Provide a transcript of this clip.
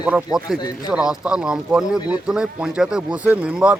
করার পর থেকে এসব রাস্তা নামকরণ নিয়ে গুরুত্ব নেই। পঞ্চায়েতে বসে মেম্বার।